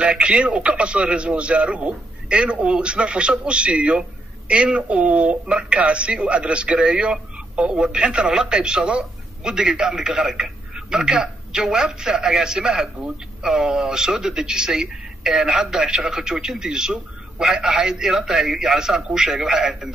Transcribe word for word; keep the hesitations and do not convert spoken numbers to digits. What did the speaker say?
Laakiin uu ka codsaday ra-iisul wasaaruhu in uu isna fursad u siiyo in uu markaasi uu address gareeyo oo uu warbixintana la qaybsado guddiga amniga qaranka. Marka jawaabta agaasimaha guud oo soo dedejisay hadda shaqa ka joojintiisu waxay ahayd ila tahay, yani saan kuu sheegay, waxay ahayd.